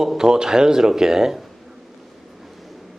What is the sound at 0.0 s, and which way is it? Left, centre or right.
Speech, centre.